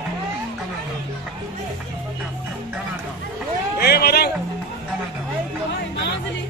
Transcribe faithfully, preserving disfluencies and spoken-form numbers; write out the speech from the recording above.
Eh, madam.